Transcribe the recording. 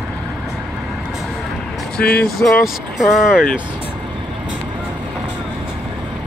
Jesus Christ.